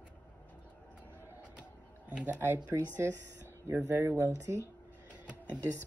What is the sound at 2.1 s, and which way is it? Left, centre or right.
Speech, centre.